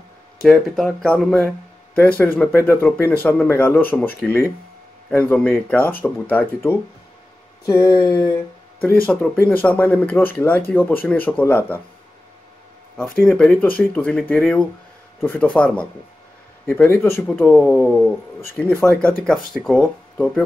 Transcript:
Και έπειτα κάνουμε 4 με 5 ατροπίνες αν είναι μεγαλόσωμο σκυλί, ενδομυϊκά στο μπουτάκι του, και 3 ατροπίνες άμα είναι μικρό σκυλάκι όπως είναι η σοκολάτα. Αυτή είναι η περίπτωση του δηλητηρίου του φυτοφάρμακου. Η περίπτωση που το σκυλί φάει κάτι καυστικό, το οποίο